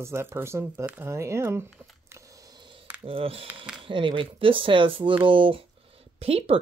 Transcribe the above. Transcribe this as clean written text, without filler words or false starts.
That person, but I am. Anyway, this has little paper